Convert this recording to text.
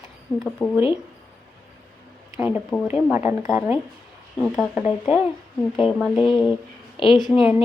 ఇంకా puri and puri mutton curry. ఇంకా అక్కడైతే ఇంకా మళ్ళీ వేసినవి అన్నీ.